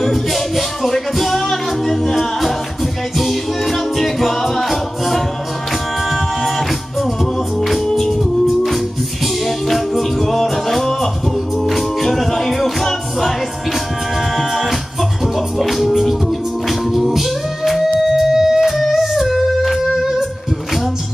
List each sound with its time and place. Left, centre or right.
0.0 s music: centre
7.5 s music: centre
14.3 s music: centre